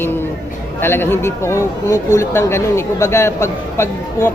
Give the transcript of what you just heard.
Talagang hindi po ako pumupulot ng ganun eh. Kumbaga, pag